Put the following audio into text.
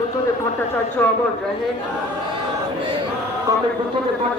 বুদ্ধদেব ভট্টাচার্য অমর রহে। কমরেড বুদ্ধদেব।